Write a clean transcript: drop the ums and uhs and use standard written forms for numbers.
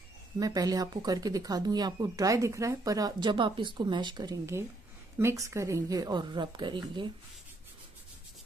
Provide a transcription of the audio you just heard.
मैं पहले आपको करके दिखा दूं, ये आपको ड्राई दिख रहा है, पर जब आप इसको मैश करेंगे, मिक्स करेंगे और रब करेंगे।